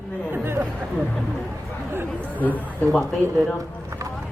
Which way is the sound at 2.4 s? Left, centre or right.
Left.